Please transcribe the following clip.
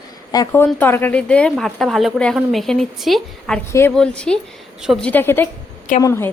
এখন তরকারিতে ভাতটা ভালো করে এখন মেখে নিচ্ছি আর খেয়ে বলছি সবজিটা খেতে কেমন হয়েছে।